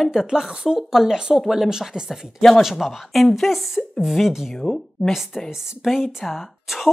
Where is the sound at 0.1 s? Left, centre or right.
Centre.